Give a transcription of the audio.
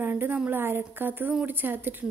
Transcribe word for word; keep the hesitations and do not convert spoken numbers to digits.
നമ്മൾ അരക്കാത്തതും കൂടി ചേർത്തിട്ടുണ്ട്.